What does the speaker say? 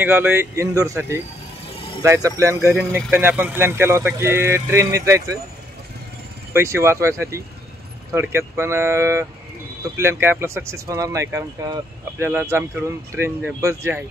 निघालोय इंदोरसाठी. जायचा प्लॅन घरी निघताना आपण प्लॅन केला होता की ट्रेनने जायचं पैसे वाचवायसाठी थोडक्यात, पण तो प्लॅन काय आपला सक्सेस होणार नाही, कारण का आपल्याला जामखेडून ट्रेन बस जी आहे.